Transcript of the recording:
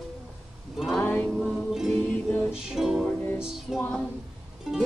Mine will be the shortest one.